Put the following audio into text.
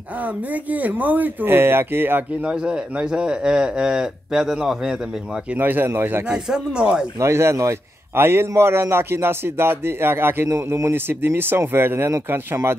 Amigo, irmão e tudo. É, aqui nós é Pedra 90, meu irmão. Aqui nós é nós aqui. Nós somos nós. Nós é nós. Aí ele morando aqui na cidade, aqui no município de Missão Velha, né? No canto chamado